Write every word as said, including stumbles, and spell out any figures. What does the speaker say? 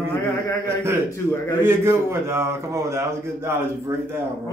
I got, I got, I gotta get two. I gotta Give me a good one, dog. Come on, that was a good knowledge. You bring it down, bro.